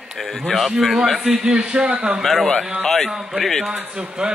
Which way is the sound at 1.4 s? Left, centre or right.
Centre.